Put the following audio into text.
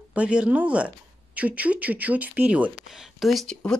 Повернула чуть-чуть, чуть-чуть вперед. То есть вот.